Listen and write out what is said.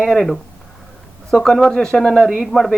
2. So ಕನ್ವರ್ಸೇಷನನ್ನು read ಮಾಡಬೇಕು.